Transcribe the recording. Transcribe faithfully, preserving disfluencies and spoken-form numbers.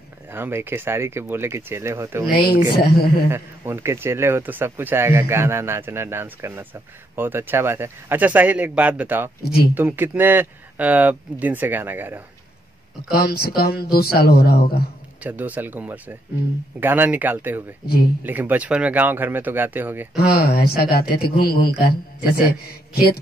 हाँ भाई, खेसारी के बोले के चेले हो तो उन- नहीं उनके, सर। उनके चेले हो तो सब कुछ आएगा, गाना, नाचना, डांस करना सब बहुत अच्छा बात है। अच्छा साहिल, एक बात बताओ। जी। तुम कितने अ, दिन से गाना गा रहे हो? कम से कम दो साल हो रहा होगा। अच्छा, दो साल की उम्र से हम्म, गाना निकालते हुए। जी। लेकिन बचपन में गांव घर में तो गाते होगे? हाँ, ऐसा गाते थे घूम घूम कर, जैसे खेत।